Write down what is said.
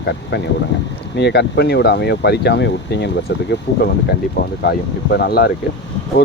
Cut பண்ணி விடுங்க. நீங்கள் கட் பண்ணி விடாமையோ பறிக்காமையோ விட்டீங்கன்னு பட்சத்துக்கு பூக்கள் வந்து கண்டிப்பாக வந்து காயும். இப்போ நல்லா இருக்குது. ஒரு